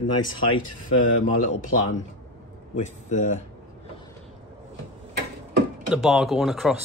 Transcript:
Nice height for my little plan with the bar going across.